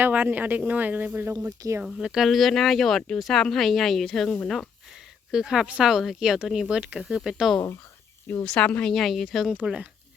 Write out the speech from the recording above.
แล้ววันนี้เอาเด็กน้อยก็เลยไปลงมาเกี่ยว แล้วก็เรือหน้าหยอดอยู่ซ้ำให้ใหญ่อยู่เทิงพุ่นเนาะ คือคาบเศร้าถ้าเกี่ยวตัวนี้เบิดก็คือไปต่ออยู่ซ้ำให้ใหญ่อยู่เทิงพุ่นแหละ